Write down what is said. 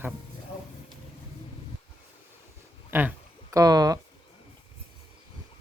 ครับ อ่ะก็